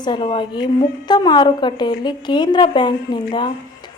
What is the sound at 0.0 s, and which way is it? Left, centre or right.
A woman's voice, centre.